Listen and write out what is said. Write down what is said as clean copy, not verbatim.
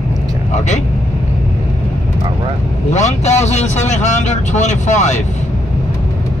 Okay? All right. 1,725.